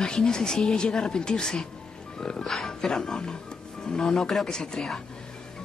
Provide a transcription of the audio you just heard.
Imagínese si ella llega a arrepentirse. Pero no creo que se atreva.